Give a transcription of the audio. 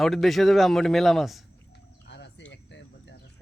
ওটা বেশি হয়ে যাবে, আমার মেলা মাছ। আর আছে একটা।